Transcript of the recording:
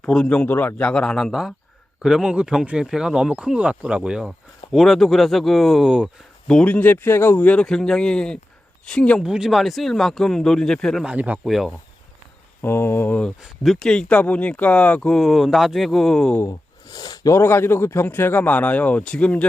보름 정도를 약을 안 한다? 그러면 그 병충해 피해가 너무 큰 것 같더라고요. 올해도 그래서 그 노린재 피해가 의외로 굉장히 신경 무지 많이 쓰일 만큼 노린재 피해를 많이 받고요. 늦게 익다 보니까 그 나중에 그 여러 가지로 그 병충해가 많아요. 지금 이제.